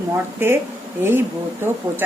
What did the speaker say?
মর্তে এই ব্রত প্রচার।